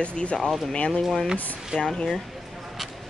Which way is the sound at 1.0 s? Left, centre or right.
Centre.